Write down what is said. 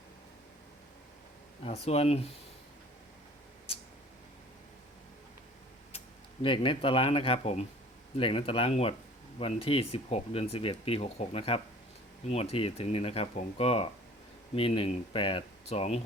ส่วน เลขในตารางนะครับผมเลขในตารางงวดวันที่ 16 เดือน 11 ปี 66 นะครับ งวดที่ถึงนี้นะครับผมก็ มี 1 8 2